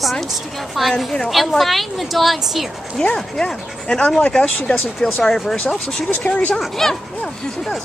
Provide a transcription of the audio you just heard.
Seems to go fine. And, you know, and fine with dogs here. Yeah, yeah. And unlike us, she doesn't feel sorry for herself, so she just carries on. Yeah. Right? Yeah, she does.